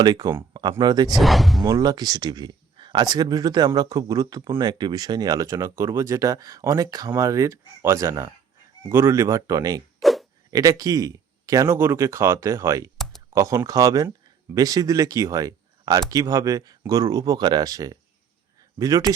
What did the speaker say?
আলাইকুম, আপনারা দেখছেন মোল্লা কৃষি টিভি। আজকের ভিডিওতে আমরা খুব গুরুত্বপূর্ণ একটি বিষয় নিয়ে আলোচনা করব, যেটা অনেক খামারের অজানা, গরুর লিভার টনিক। এটা কি, কেন গরুকে খাওয়াতে হয়, কখন খাওয়াবেন, বেশি দিলে কি হয়, আর কিভাবে গরুর উপকারে আসে। ভিডিওটি।